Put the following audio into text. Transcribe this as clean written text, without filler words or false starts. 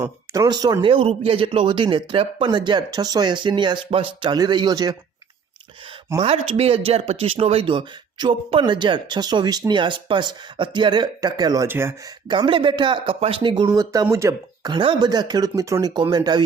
390 રૂપિયા જેટલો વધીને 53,680ની આસપાસ ચાલી રહ્યો છે. માર્ચ 2025નો વાયદો 54,620ની આસપાસ અત્યારે ટકેલો છે. ગામડે બેઠા કપાસની ગુણવત્તા મુજબ ઘણા બધા ખેડૂત મિત્રોની કોમેન્ટ આવી.